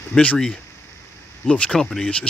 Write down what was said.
Misery loves company. It's